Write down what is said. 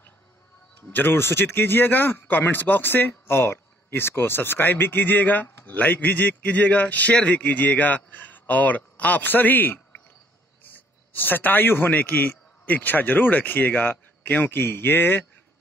जरूर सूचित कीजिएगा कमेंट्स बॉक्स से, और इसको सब्सक्राइब भी कीजिएगा, लाइक भी कीजिएगा, शेयर भी कीजिएगा, और आप सभी शतायु होने की इच्छा जरूर रखिएगा, क्योंकि ये।